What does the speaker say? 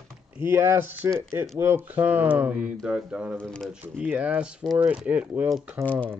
He asks it, it will come. Need that Donovan Mitchell. He asks for it, it will come.